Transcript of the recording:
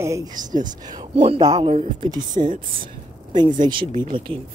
Eggs, just $1.50. Things they should be looking.